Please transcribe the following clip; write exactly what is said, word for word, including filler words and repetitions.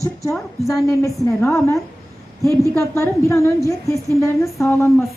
Açıkça düzenlenmesine rağmen tebligatların bir an önce teslimlerinin sağlanması.